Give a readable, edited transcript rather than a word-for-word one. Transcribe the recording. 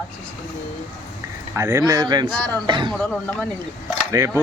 చూసుకుంది. అదేం లేదు ఫ్రెండ్స్. ఇంకా 2 రోజులు 3 రోజులు ఉండమనింది. రేపు.